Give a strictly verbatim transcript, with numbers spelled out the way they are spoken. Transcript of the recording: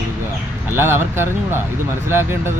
കൊടുക്കുക. അല്ലാതെ അവർക്കറിഞ്ഞുകൂടാ. ഇത് മനസ്സിലാക്കേണ്ടത്.